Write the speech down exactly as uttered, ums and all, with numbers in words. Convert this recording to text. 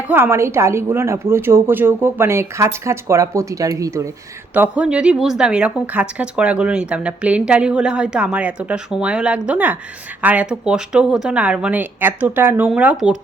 দেখো আমার এই টালিগুলো না পুরো চৌকো চৌকো, মানে খাঁচ খাঁচ করা প্রতিটার ভিতরে। তখন যদি বুঝতাম এরকম খাঁচ খাঁচ করাগুলো নিতাম না, প্লেন টালি হলে হয়তো আমার এতটা সময়ও লাগতো না, আর এত কষ্টও হতো না, আর মানে এতটা নোংরাও পড়তো।